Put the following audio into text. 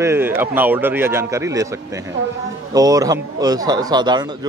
अपना ऑर्डर या जानकारी ले सकते हैं। और हम साधारण जो।